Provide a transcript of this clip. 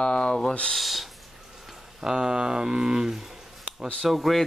Was so great.